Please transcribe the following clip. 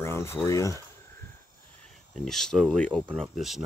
Around for you, and you slowly open up this